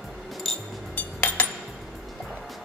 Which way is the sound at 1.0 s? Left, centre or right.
Left.